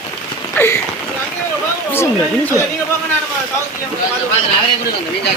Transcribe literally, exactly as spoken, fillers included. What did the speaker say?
நீங்க போங்க, நான். அவரே கொடுங்க அந்த மீன்.